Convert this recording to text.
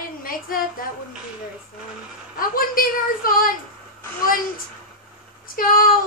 Didn't make that, that wouldn't be very fun. That wouldn't be very fun! Wouldn't. Let's go!